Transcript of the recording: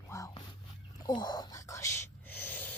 Wow. Oh my gosh.